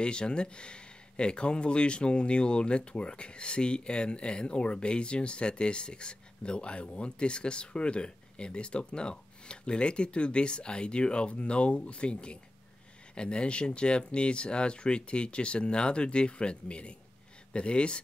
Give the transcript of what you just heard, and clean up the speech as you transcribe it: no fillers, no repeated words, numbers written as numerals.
A convolutional neural network, CNN, or Bayesian statistics, though I won't discuss further in this talk now. Related to this idea of no thinking, an ancient Japanese archery teaches another different meaning. That is,